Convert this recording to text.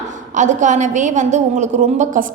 அதுக்கான வே வந்து உங்களுக்கு ரொம்ப கஷ்டம்.